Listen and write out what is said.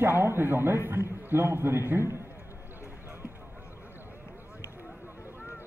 40 désormais, Lance de l'écu.